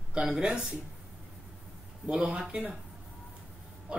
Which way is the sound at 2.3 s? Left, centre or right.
Centre.